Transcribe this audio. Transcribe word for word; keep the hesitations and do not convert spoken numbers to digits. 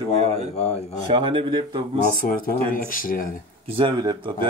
Vay vay vay. Şahane bir laptopumuz. Masum öğretmene de yakışır yani. Güzel bir laptop.